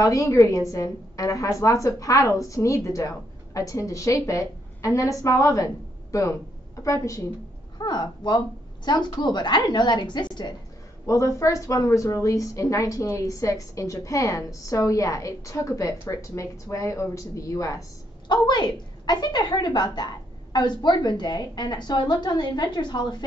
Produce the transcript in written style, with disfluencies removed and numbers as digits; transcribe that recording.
All the ingredients in, and it has lots of paddles to knead the dough, a tin to shape it, and then a small oven. Boom, a bread machine. Huh, well, sounds cool, but I didn't know that existed. Well, the first one was released in 1986 in Japan, so yeah, it took a bit for it to make its way over to the US. Oh, wait, I think I heard about that. I was bored one day, and so I looked on the Inventors Hall of